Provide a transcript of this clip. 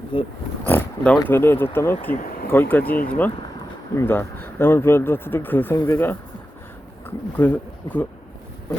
남을 배려해줬다면 거기까지지만 입니다. 남을 배려해줬을 때 그 상대가.